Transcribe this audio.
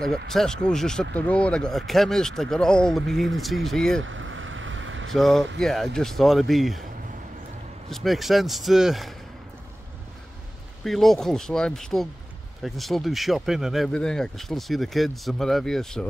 I got Tesco's just up the road, I got a chemist, I got all the amenities here. So yeah, I just thought it'd be, just makes sense to be local, so I can still do shopping and everything, I can still see the kids and whatever, so.